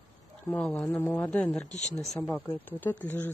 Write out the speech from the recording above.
Мало, она молодая, энергичная собака. Это вот это лежит.